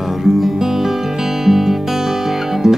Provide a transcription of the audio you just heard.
Arụ.